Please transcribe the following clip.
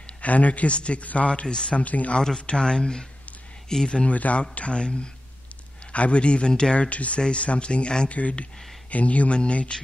Anarchistic thought is something out of time, even without time. I would even dare to say something anchored in human nature.